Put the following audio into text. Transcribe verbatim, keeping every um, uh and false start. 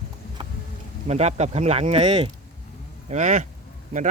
มันรับกับคำหลังไง เห็นไหมมัน